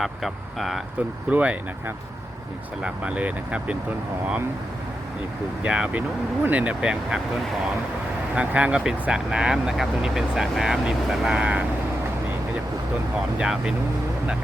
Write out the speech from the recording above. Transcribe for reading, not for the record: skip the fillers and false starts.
บกับต้นกล้วยนะครับนี่สลับมาเลยนะครับ เป็นต้นหอม นี่ปลูกยาวไปนู้นในแปลงผักต้นหอม ข้างๆก็เป็นสระน้ำนะครับ ตรงนี้เป็นสระน้ำริมศาลา นี่ก็จะปลูกต้นหอมยาวไปนู้นนะ